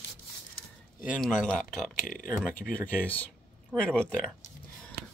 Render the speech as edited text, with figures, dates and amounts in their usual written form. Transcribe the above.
In my laptop case, or my computer case, right about there.